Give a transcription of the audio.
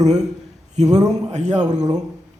இவரும் ஐயா அவர்களும்.